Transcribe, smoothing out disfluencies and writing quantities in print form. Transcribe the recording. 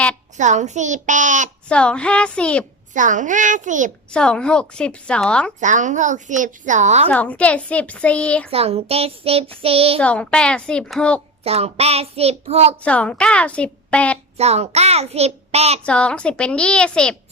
ด 2 4 8 2 5 10 2 5 10 2 6 12 2 6 12 2 7 14 2 7 14 2 8 16 2 8 16 2 9 18 2 9 18 2 10 เป็น 20